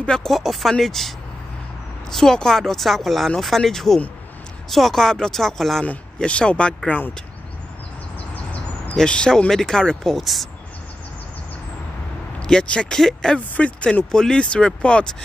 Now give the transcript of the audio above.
Bɛkɔ orphanage so ɔkɔ adopt akwadaa no, orphanage home so ɔkɔ adopt akwadaa no, yɛhwɛ wo background, yɛhwɛ wo medical reports, yɛcheck everything, police report.